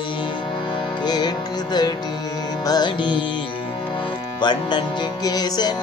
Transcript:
கேட்குதடி மணி வண்ணன் எங்கே.